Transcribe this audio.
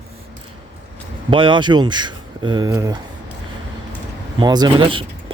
Bayağı şey olmuş. Malzemeler.